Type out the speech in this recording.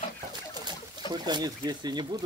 Хоть они здесь и не будут.